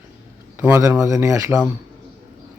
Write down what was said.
তোমাদের মাঝে নিয়ে আসলাম।